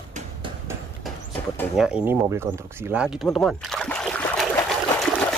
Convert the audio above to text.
Sepertinya ini mobil konstruksi lagi teman-teman.